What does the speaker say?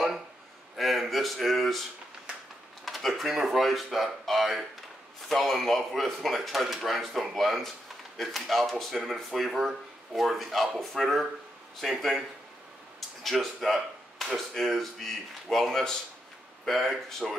And this is the cream of rice that I fell in love with when I tried the Grindstone Blendz. It's the apple cinnamon flavor or the apple fritter. Same thing, just that this is the wellness bag. So